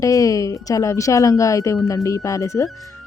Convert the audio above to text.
అంటే చాలా విశాలంగా అయితే ఉందండి ఈ ప్యాలెస్.